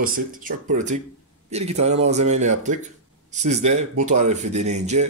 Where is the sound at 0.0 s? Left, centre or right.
Right.